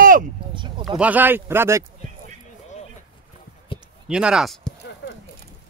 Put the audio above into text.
Uważaj, Radek. Nie na raz.